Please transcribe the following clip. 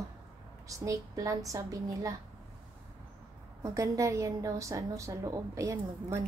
Snake plant sabi nila. Maganda yan daw sa ano, sa loob. Ayan, magman.